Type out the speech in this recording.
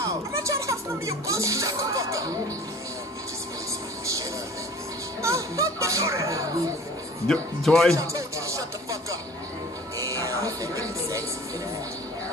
I'm not trying to have none of your bullshit. Shut the fuck up. Damn, you just really smacked the shit out of that bitch. Yep, twice. I told you to shut the fuck up. Damn, that nigga sexy for that.